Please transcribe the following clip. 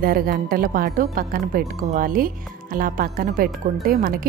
5-6 గంటల పాటు పక్కన పెట్టుకోవాలి. అలా పక్కన పెట్టుకుంటే మనకి